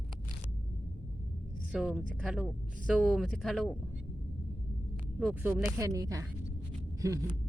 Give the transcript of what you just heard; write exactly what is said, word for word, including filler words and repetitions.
ซูมสิคะลูก ซูมสิคะลูก ลูกซูมได้แค่นี้ค่ะ